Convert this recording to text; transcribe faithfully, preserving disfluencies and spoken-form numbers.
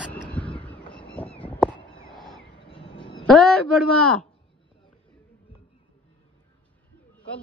ए बड़वा।